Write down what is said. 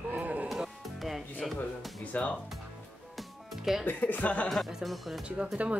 Bien. ¿Guisado? ¿Qué? Acá estamos con los chicos. ¿Qué estamos?